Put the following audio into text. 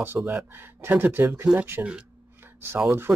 Also that tentative connection. Solid foot.